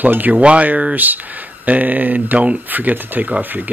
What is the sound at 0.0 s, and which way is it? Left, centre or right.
Speech, right.